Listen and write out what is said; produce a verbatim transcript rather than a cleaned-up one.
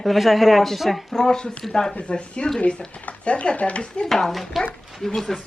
Вважай гарячіше. Прошу, прошу сідати за стіл. Дивися, це для тебе сніданок, так? І вуса.